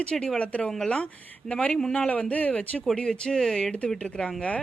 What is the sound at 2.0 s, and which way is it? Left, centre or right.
Speech, left.